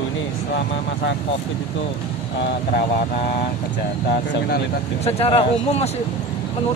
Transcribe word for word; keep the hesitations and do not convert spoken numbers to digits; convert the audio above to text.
Ini selama masa COVID itu eh, kerawanan, kejahatan, kriminalitas secara umum masih menurun.